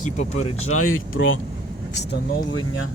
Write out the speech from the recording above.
Які попереджають про встановлення.